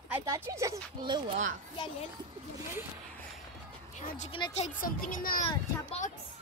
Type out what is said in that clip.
I thought you just flew off. Yeah. Aren't you gonna type something in the chat box?